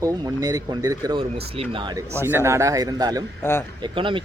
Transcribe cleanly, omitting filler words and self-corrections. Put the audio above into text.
முன்னேறி கொண்டிருக்கிற ஒரு முஸ்லீம் நாடு. சின்ன நாடாக இருந்தாலும் எக்கனாமிக்.